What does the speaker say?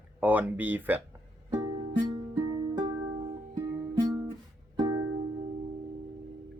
On B flat.